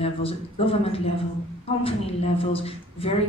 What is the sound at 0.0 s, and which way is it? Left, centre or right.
Speech, centre.